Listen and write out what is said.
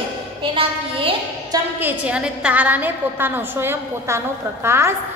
એનાથી એ ચમકે છે અને તારાને પોતાનો સ્વયં પોતાનો પ્રકાશ.